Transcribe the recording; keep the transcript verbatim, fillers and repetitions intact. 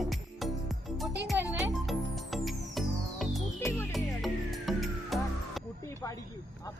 കുട്ടിയും വരുവേ. കുട്ടി പഠിക്കും. ആ.